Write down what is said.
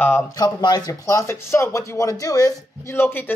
compromise your plastic. So what you want to do is you locate the